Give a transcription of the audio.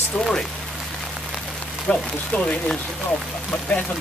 Story? Well, the story is of Macbeth and